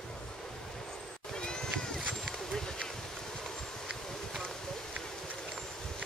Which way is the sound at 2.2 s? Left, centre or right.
Centre.